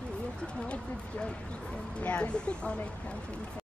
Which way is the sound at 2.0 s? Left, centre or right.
Left.